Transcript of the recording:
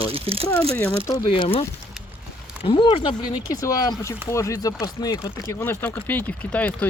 І фільтра даємо, і то даємо. Ну, можна, блін, якісь лампочок положити запасних, от таких, вони ж там копійки в Китаї стоять.